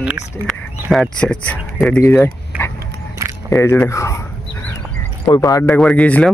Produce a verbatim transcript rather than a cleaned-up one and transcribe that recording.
আচ্ছা আচ্ছা, এদিকে যাই। এই যে দেখো, ওই পাহাড়টা একবার গিয়েছিলাম।